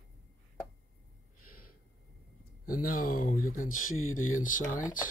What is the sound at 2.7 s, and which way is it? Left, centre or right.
Speech, left.